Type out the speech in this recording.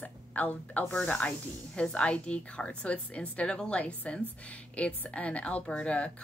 Alberta ID, his ID card. So it's instead of a license, it's an Alberta